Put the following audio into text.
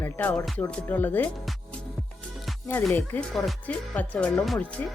കേട്ടോ ഉടച്ചു കൊടുത്തിട്ടുള്ളത്. ഇനി അതിലേക്ക് കുറച്ച് പച്ചവെള്ളം ഒഴിച്ച്